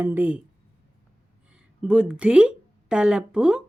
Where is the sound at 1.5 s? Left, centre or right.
Centre.